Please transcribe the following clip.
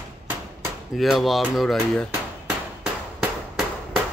ये हवा में उड़ाई है।